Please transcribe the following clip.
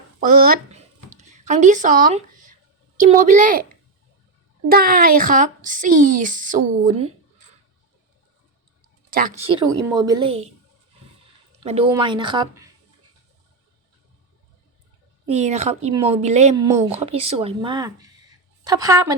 เปิด ครั้งที่สองอิมโมบิเล่ ได้ครับ 4-0 จากชิโรอิมโมบิเล่ มาดูใหม่นะครับ นี่นะครับอิมโมบิเล่โมเข้าไปสวยมาก ถ้าภาพมัน